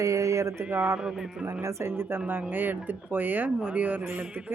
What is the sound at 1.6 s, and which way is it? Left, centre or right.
Speech, right.